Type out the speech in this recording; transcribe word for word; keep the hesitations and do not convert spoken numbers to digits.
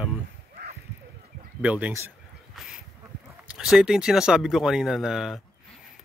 Buildings. So ito yung sinasabi ko kanina na.